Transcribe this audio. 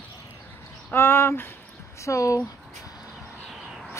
So.